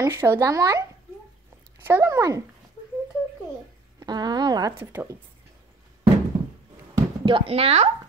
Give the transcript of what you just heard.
Want to show them one? Show them one. 1, 2, 3. Oh, lots of toys. Do it now?